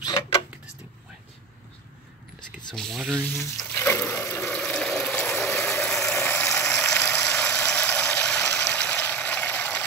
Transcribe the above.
Get this thing wet. Let's get some water in here.